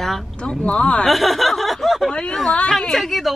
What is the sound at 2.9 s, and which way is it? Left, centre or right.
Speech, centre.